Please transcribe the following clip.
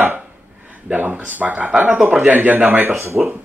Dalam kesepakatan atau perjanjian damai tersebut,